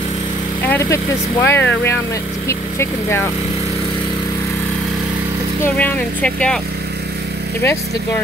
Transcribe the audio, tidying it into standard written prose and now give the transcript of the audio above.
I had to put this wire around it to keep the chickens out. Let's go around and check out the rest of the garden.